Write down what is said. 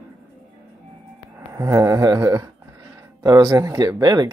Thought I was gonna get bit again.